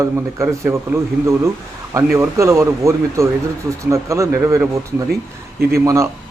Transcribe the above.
మంది కరసేవకులు, హిందువులు, అన్ని వర్గాల వారు ఓర్మితో ఎదురు చూస్తున్న కల నెరవేరబోతుందని, ఇది మన